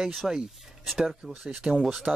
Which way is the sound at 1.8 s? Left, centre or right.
Centre.